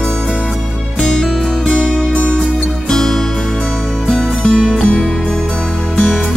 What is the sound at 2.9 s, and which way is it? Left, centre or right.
Music, centre.